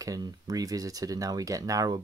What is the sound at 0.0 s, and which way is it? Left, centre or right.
Speech, right.